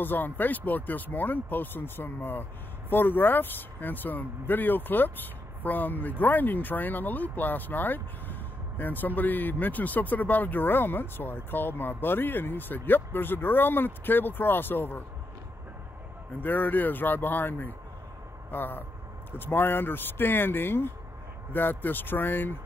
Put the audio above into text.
Was on Facebook this morning posting some photographs and some video clips from the grinding train on the loop last night, and somebody mentioned something about a derailment, so I called my buddy and he said, yep, there's a derailment at the cable crossover. And there it is right behind me. It's my understanding that this train